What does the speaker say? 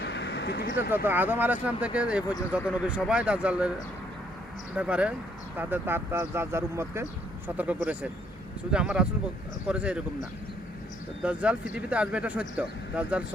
পৃথিবীতে যত আদম আলাইহিস সালাম থেকে এই পর্যন্ত যত নবী সবাই দাজ্জালের ব্যাপারে তাদের তার তার যার যার উম্মতকে সতর্ক করেছেন, শুধু আমার রাসূল করেছে এরকম না। তো দাজ্জাল পৃথিবীতে আসবে এটা সত্য। দাজ্জাল।